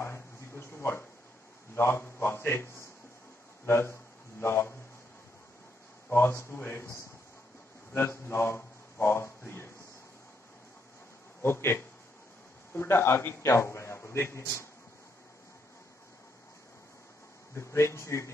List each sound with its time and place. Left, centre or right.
0.0 s a sound: left
1.8 s a man's voice: left
6.0 s a man's voice: left
11.4 s a man's voice: left
17.6 s a man's voice: left